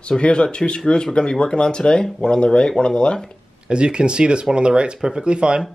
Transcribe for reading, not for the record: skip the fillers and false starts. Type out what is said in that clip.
So here's our two screws we're going to be working on today, one on the right, one on the left. As you can see, this one on the right is perfectly fine.